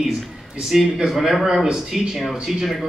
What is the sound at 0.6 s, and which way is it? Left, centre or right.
A man's voice, centre.